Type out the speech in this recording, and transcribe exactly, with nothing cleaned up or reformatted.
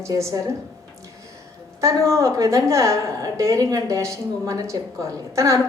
చేశారు. తను ఒక విధంగా daring and dashing woman అని చెప్పుకోవాలి. తను.